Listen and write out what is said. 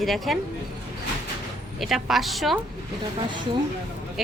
দেখেন, এটা 500, এটা 500।